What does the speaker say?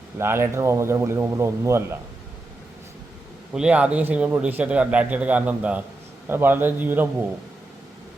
ലാലേട്ടൻ മമ്മൂക്കയുടെ പുള്ളിയുടെ മുമ്പിൽ ഒന്നുമല്ല. പുള്ളി ആദ്യ സിനിമ പ്രൊഡ്യൂസ് ചെയ്തിട്ട് ഡയറക്റ്റ് ചെയ്തിട്ട് കാരണം എന്താ? കാരണം വളരെ ജീവിതം പോകും.